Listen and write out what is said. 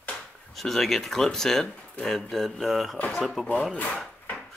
As soon as I get the clips in, and then I'll clip them on and